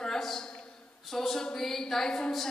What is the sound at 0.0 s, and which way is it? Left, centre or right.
A man's voice, centre.